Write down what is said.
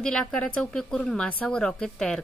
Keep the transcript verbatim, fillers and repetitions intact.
आकाराचा उपयोग करून मासा व रॉकेट तयार.